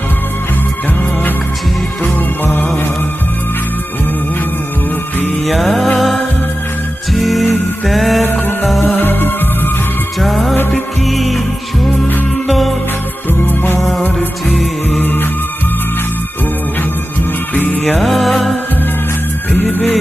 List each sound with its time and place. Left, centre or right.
2.4 s music: left
5.5 s music: centre
8.9 s music: left
10.2 s music: centre
12.5 s music: centre
13.4 s music: left
15.0 s music: left
17.5 s music: left
17.8 s music: centre
19.7 s music: left